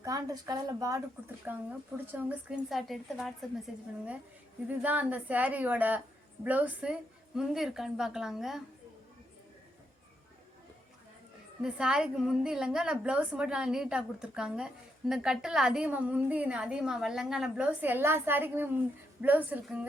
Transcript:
Contrast கலரில் border கொடுத்துருக்காங்க. பிடிச்சவங்க ஸ்க்ரீன்ஷாட் எடுத்து வாட்ஸ்அப் மெசேஜ் பண்ணுங்கள். இதுதான் அந்த சாரியோட ப்ளவுஸு. முந்தி இருக்கான்னு பார்க்கலாங்க. இந்த சாரிக்கு முந்தி இல்லைங்க, ஆனால் ப்ளவுஸ் மட்டும் நல்லா நீட்டாக கொடுத்துருக்காங்க. இந்த கட்டில் அதிகமாக முந்தி அதிகமாக வரலங்க. ஆனால் ப்ளவுஸ் எல்லா சாரிக்குமே ப்ளவுஸ் இருக்குங்க.